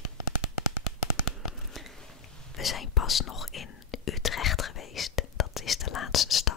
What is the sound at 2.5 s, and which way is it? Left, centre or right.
Whispering, left.